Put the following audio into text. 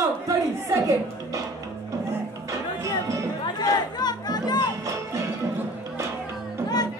30 second.